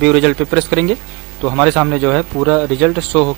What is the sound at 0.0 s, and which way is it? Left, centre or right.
Speech, centre.